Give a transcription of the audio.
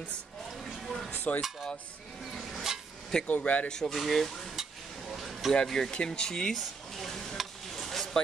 Soy sauce, pickled radish over here. We have your kimchi.